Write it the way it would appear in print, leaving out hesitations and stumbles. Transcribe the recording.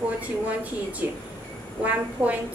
40 wattage, 1.